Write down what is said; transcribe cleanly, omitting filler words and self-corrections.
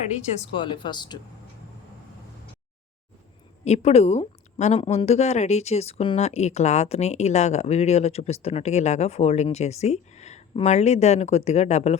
Ready చేసుకోవాలి first. ఇప్పుడు మనం ముందుగా రెడీ చేసుకున్న ఈ క్లాత్ని ఇలాగ వీడియోలో చూపిస్తున్నట్టుగా ఇలాగ ఫోల్డింగ్ చేసి మళ్ళీ దాన్ని కొద్దిగా డబల్.